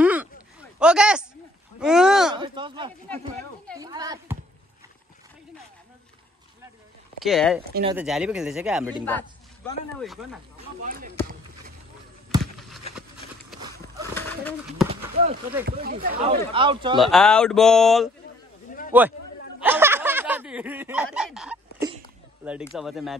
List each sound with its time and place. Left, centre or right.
0.0 s a sound: centre
1.8 s speech: centre
2.3 s a child's voice: centre
7.2 s speech: centre
10.8 s speech: right
12.5 s a sound: centre
14.1 s speech: centre
14.9 s clip-clop: centre
15.6 s speech: right
17.0 s a man's voice: centre
19.6 s snicker: centre
22.4 s speech: centre